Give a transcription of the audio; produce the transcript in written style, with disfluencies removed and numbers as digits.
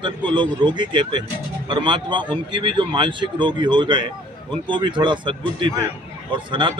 को लोग रोगी कहते हैं, परमात्मा उनकी भी जो मानसिक रोगी हो गए उनको भी थोड़ा सद्बुद्धि दे और सनातन।